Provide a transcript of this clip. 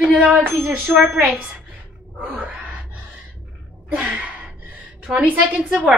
Even though these are short breaks. 20 seconds of work.